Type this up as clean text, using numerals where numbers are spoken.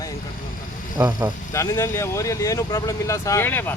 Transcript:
ಹೆಂಗ್ ಕಟ್ರು ಅಂತ ನೋಡಿ. ಹಾಂ ಹಾಂ ದನದಲ್ಲಿ ಓರಿಯಲ್ಲಿ ಏನು ಪ್ರಾಬ್ಲಮ್ ಇಲ್ಲ ಸರ್.